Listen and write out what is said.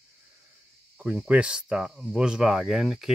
In questa Volkswagen che